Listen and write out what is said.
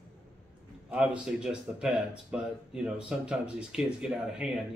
Obviously just the pets, but you know, sometimes these kids get out of hand.